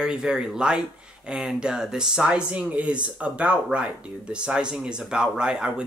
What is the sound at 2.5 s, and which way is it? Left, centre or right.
Speech, right.